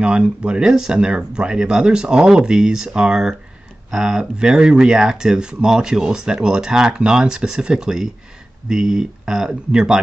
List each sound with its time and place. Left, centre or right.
0.0 s speech: right